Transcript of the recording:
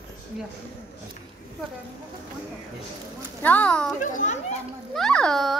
Iya. No. No.